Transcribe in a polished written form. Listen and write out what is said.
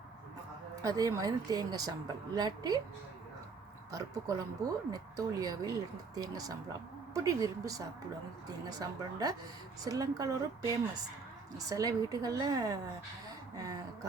அதே மாதிரி தேங்காய் சம்பல் இல்லாட்டி பருப்பு குழம்பு நெத்தோலியாவில் இல்லாட்டி தேங்காய் சம்பல் அப்படி விரும்பி சாப்பிடுவாங்க. தேங்காய் சம்பல்ண்டா ஸ்ரீலங்காவில் ஒரு ஃபேமஸ். சில வீட்டுகளில்.